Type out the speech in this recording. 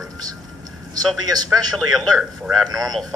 Groups. So be especially alert for abnormal.